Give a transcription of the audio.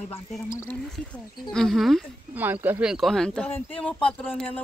Ay, era más grandecito aquí. Ay, qué rico, gente. Nos sentimos patroneando.